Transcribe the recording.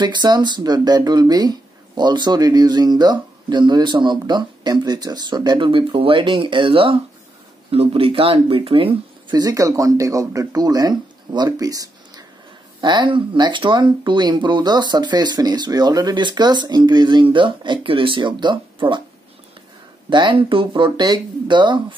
Frictions, that will be also reducing the generation of the temperature. So that will be providing as a lubricant between physical contact of the tool and workpiece. And next one, to improve the surface finish. We already discussed increasing the accuracy of the product. Then to protect the